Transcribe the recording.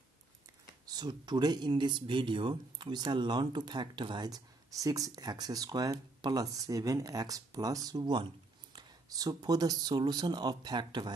So today in this video we shall learn to factorize 6x square plus 7x plus 1. So for the solution of factorize,